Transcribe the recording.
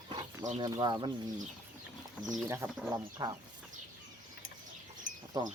บ่แม่นว่ามันดีนะครับ รำข้าว ต้อง